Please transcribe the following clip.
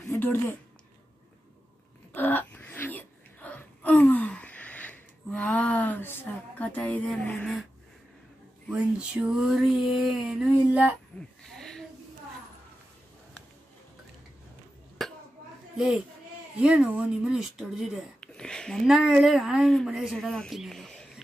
ದೊಡ್ಡದೆ. Wow, ಸಖತ್ತಾಗಿದೆ ಮನೆ. ಒಂಚೂರು ಏನೂ ಇಲ್ಲ. ಲೇ, ಏನು ನಿಮ್ಮನೆ ಇಷ್ಟು ದೊಡ್ಡದಿದೆ? ನನ್ನ ಹೇಳಿ ನಾನೇ ನಿಮ್ಮ ಮನೇಲಿ ಸೆಟಲ್ ಆಗ್ತೀನಿ.